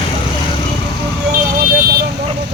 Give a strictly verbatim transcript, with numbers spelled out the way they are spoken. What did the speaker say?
আমাদের সাধারণ।